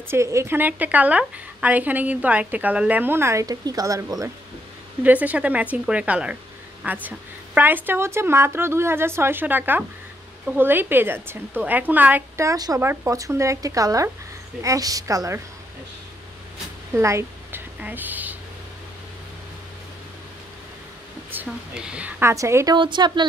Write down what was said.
এখানে একটা কালার আর এখানে কিন্তু আরেকটা কালার, লেমন, আর এটা কি কালার বলে, ড্রেসের সাথে ম্যাচিং করে কালার। আচ্ছা, প্রাইসটা হচ্ছে মাত্র 2600 টাকা হলেই পেয়ে যাচ্ছেন। তো এখন আরেকটা সবার পছন্দের একটা colour, ash colour, light ash. আচ্ছা আচ্ছা, এটা হচ্ছে আপনার।